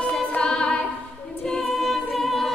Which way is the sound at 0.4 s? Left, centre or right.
Centre.